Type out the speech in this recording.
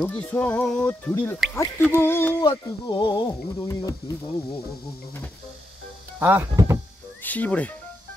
여기서 드릴, 아 뜨거워, 아 뜨거워, 엉덩이가 뜨거워. 아, 씨부레.